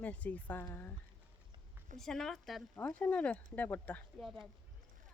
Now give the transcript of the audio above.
แม่สีฟ้า Vill känna vatten? Ja, känner du? Där borta. Jag är rädd.